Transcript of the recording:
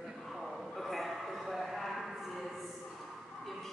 Cold. Okay. Because what happens is if